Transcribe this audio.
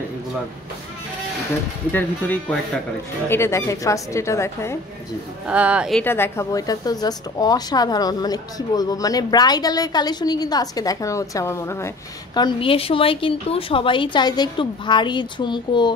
এগুলা এটার ভিতরেই কয়েকটা কালেকশন। এটা দেখাই ফার্স্ট, এটা দেখাই। জি জি। এটা দেখাবো। এটা তো জাস্ট অসাধারণ, মানে কি বলবো, মানে ব্রাইডালের কালেকশনই কিন্তু আজকে দেখানো হচ্ছে আমার মনে হয়। কারণ বিয়ের সময় কিন্তু সবাই চায় যে একটু ভারী ঝুমকো।